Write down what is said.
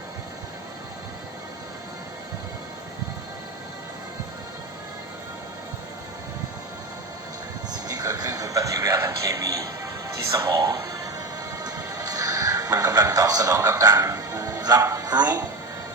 สิ่งที่เกิดขึ้นคือปฏิกิริยาทางเคมีที่สมอง มันกำลังตอบสนองกับการ รับรู้